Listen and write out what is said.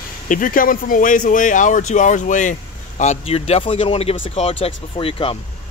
If you're coming from a ways away, hour, 2 hours away, you're definitely going to want to give us a call or text before you come.